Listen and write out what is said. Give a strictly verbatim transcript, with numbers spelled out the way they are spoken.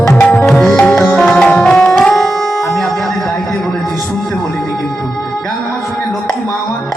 আমি আপনাদের গাইতে বলেছি, শুনতে বলিনি কিন্তু। গান আমার সঙ্গে লক্ষ্মী মা আমার।